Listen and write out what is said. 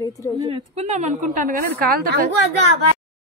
నేను ఎత్తుకుందాం అనుకుంటాను కానీ అది కాలుతో.